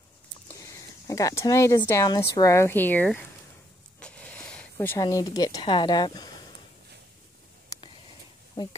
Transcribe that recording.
I got tomatoes down this row here, which I need to get tied up. We've